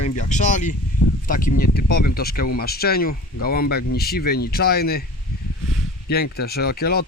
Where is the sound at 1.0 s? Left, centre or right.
Left.